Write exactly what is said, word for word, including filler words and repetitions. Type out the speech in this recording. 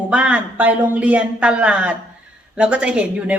มู่บ้านไปโรงเรียนตลาด เราก็จะเห็นอยู่ใน